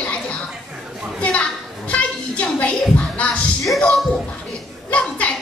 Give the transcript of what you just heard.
来讲，对吧？他已经违反了10多部法律，愣在。